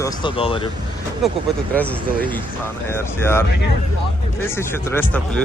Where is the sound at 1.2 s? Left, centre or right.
Centre.